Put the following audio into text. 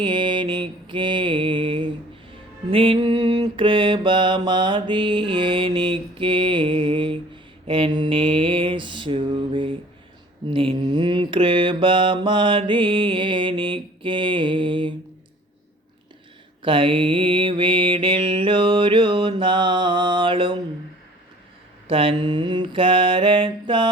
എനിക്കേ, നിൻ കൃപ മതി എനിക്കേ, എന്നേശുവേ നിൻ കൃപ മതി എനിക്കേ. കൈവിടില്ലൊരു നാളും തൻ കരത്താൽ.